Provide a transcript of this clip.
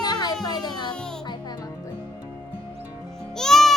Hi fi देणार, hi fi मागतोय.